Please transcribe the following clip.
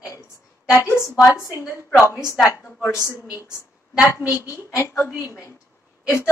else. That is one single promise that the person makes. That may be an agreement. If the